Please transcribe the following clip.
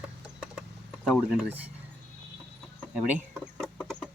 தவிடு தின்றுச்சு. எப்படி?